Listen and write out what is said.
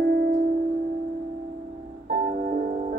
(no speech)